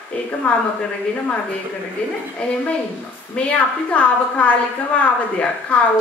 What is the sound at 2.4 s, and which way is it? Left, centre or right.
A woman's voice, centre.